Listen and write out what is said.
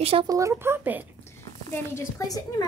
Yourself a little poppet. Then you just place it in your mouth.